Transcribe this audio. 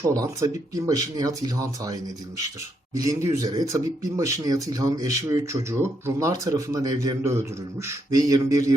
Olan Tabip Binbaşı Nihat İlhan tayin edilmiştir. Bilindiği üzere Tabip Binbaşı Nihat İlhan'ın eşi ve üç çocuğu Rumlar tarafından evlerinde öldürülmüş ve 21.